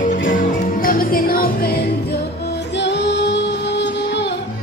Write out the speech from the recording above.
Love is an open door.